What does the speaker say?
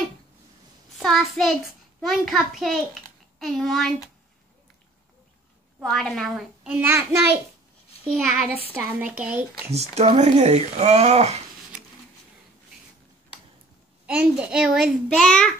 Sausage, one cupcake, and one watermelon. And that night, he had a stomach ache. Stomach ache. Oh. And it was bad.